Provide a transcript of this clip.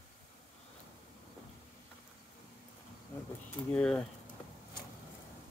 Over here.